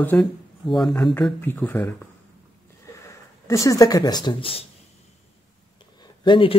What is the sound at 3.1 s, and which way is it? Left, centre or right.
Speech, centre.